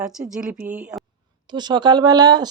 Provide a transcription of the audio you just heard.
হচ্ছে জিলিপি। তো সকালবেলা।